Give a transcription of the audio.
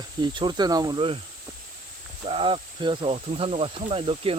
이 조릿대나무를 싹 베어서 등산로가 상당히 넓게.